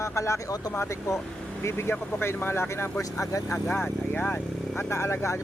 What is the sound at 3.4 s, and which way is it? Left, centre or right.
Speech, left.